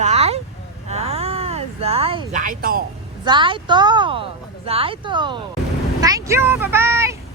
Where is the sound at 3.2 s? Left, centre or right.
Centre.